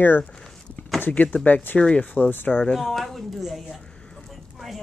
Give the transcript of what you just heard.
Here to get the bacteria flow started. No, I wouldn't do that yet.